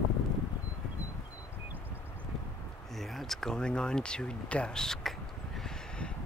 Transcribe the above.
Yeah, it's going on to dusk.